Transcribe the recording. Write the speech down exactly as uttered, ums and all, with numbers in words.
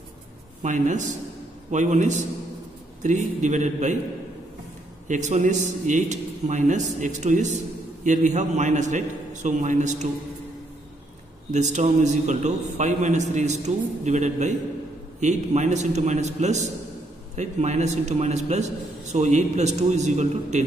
Minus y one is three divided by x one is eight minus x two is, here we have minus, right? So minus two. This term is equal to five minus three is two divided by eight, minus into minus plus, right? Minus into minus plus. So eight plus two is equal to ten.